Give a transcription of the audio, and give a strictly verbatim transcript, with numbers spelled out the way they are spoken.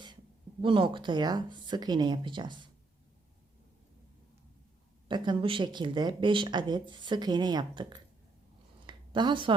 Bu noktaya sık iğne yapacağız. Bakın bu şekilde beş adet sık iğne yaptık. Daha sonra